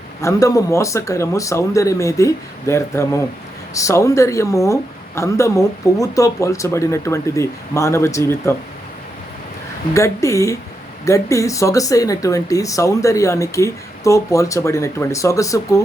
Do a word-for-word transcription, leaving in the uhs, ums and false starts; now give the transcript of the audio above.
అందము మోసకరము, సౌందర్యమేది వ్యర్థము. సౌందర్యము, అందము పువ్వుతో పోల్చబడినటువంటిది మానవ జీవితం. గడ్డి గడ్డి సొగసైనటువంటి సౌందర్యానికి తో పోల్చబడినటువంటి సొగసుకు.